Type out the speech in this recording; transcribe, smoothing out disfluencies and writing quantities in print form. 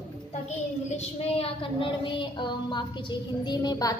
ताकि इंग्लिश में या कन्नड़ में, माफ़ कीजिए, हिंदी में बात।